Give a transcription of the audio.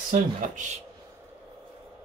So much.